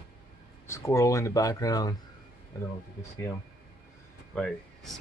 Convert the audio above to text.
Squirrel in the background. I don't know if you can see him, but